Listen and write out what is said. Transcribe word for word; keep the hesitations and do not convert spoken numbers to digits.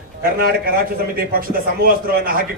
ಕರ್ನಾಟಕ ರಾಷ್ಟ್ರ ಸಮಿತಿ ಪಕ್ಷದ ಸಮವಸ್ತ್ರವನ್ನು ಹಾಕಿ.